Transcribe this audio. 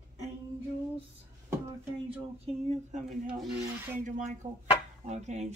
Angels, Archangel, can you come and help me? Archangel Michael, Archangel.